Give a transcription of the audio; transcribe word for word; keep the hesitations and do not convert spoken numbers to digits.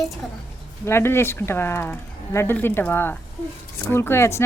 లడ్డూలు చేసుకుంటావా? లడ్డూలు తింటావా? స్కూల్కి పోయి వచ్చిన.